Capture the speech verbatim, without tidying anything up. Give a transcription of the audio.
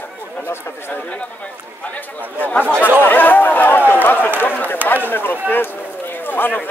Ελλάς καθυστερεί. Και ο Τάτσος διώχνει και πάλι με γροθιές.